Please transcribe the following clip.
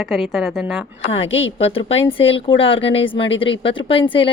ಕರೀತಾರೆ ಅದನ್ನು. ಹಾಗೆ 20 ರೂಪಾಯಿನ ಸೇಲ್ ಕೂಡ ಆರ್ಗನೈಸ್ ಮಾಡಿದ್ರು. 20 ರೂಪಾಯಿನ ಸೇಲ್.